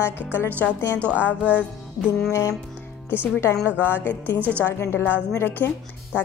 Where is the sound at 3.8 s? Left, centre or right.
Left.